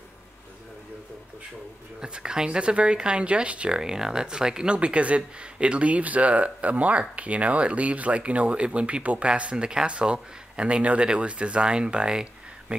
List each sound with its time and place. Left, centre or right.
2.0 s speech: centre